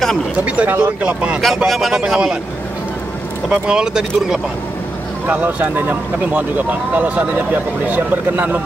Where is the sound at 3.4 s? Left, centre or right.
Centre.